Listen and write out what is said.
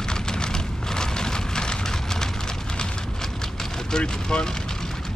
배터리 2칸.